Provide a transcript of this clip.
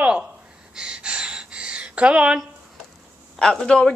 Come on. Out the door we